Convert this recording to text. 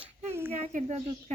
আখের দুধ।